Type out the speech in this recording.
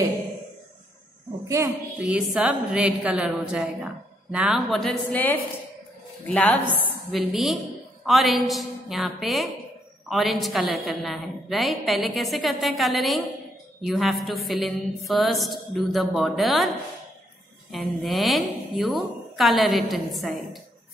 Okay, तो ये सब रेड कलर हो जाएगा। Now what is left? Gloves will be orange. यहाँ पे ऑरेंज कलर करना है, राइट? पहले कैसे करते हैं colouring? You have to fill in first, do the border and then you colour it inside.